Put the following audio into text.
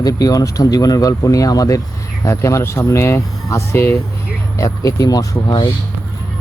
আমাদের প্রিয় অনুষ্ঠান জীবনের গল্প নিয়ে আমাদের ক্যামেরার সামনে আছে এক এতিম অসহায়।